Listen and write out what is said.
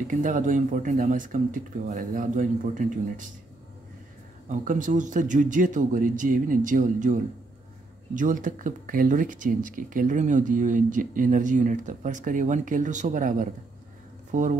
لیکن دغه دوه important دا ما کوم ټیک په والا، دا دوه important units دي. او کوم څه اوس ته جو J ته وګورې، J وینې، joule ته caloric change کې، کیلوري مې دی energy unit ته. فرض کړئ 1 کیلوري څو برابر ده؟ 4.